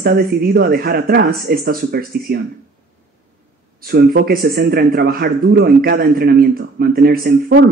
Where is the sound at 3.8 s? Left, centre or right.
Right.